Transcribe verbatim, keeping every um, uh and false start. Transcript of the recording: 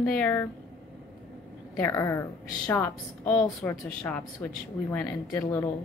There. There are shops, all sorts of shops, which we went and did a little.